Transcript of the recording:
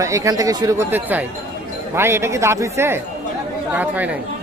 এখান থেকে শুরু করতে চাই। ভাই, এটা কি দাঁত হইছে? দাঁত হয় নাই।